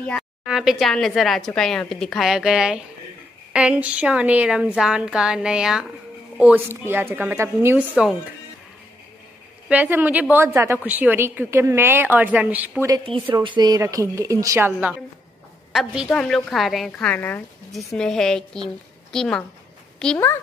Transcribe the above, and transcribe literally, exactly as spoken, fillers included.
यहाँ पे चांद नज़र आ चुका है, यहाँ पे दिखाया गया है। एंड शान रमज़ान का नया ओस्ट भी आ चुका, मतलब न्यू सॉन्ग। वैसे मुझे बहुत ज़्यादा खुशी हो रही क्योंकि मैं और ज़निश पूरे तीस रोज़े रखेंगे इंशाल्लाह। अभी तो हम लोग खा रहे हैं खाना जिसमें है की कीमा कीमा।